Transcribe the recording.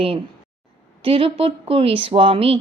Thiruputkuzhi Swami.